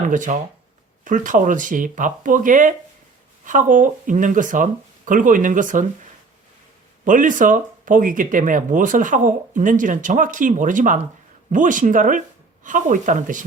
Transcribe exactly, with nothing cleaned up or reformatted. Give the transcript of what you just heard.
거죠. 불타오르듯이 바쁘게 하고 있는 것은, 걸고 있는 것은 멀리서 보고 있기 때문에 무엇을 하고 있는지는 정확히 모르지만 무엇인가를 하고 있다는 뜻입니다.